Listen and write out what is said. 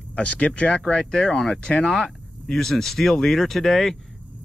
A skipjack right there on a 10-aught using steel leader today.